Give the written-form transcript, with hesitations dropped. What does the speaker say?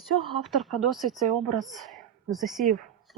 Цього авторка досить цей образ засів.